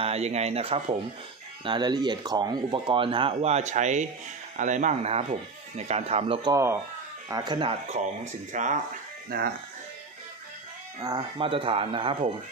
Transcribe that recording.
ยังไงนะครับผมนะรายละเอียดของอุปกรณ์นะฮะว่าใช้อะไรมั่งนะครับผมในการทำแล้วก็ขนาดของสินค้านะฮะ มาตรฐานนะครับผม